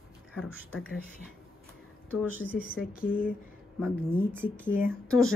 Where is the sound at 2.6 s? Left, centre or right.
Left.